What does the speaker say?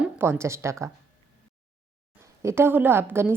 50 টাকা। এটা হলো আফগানি।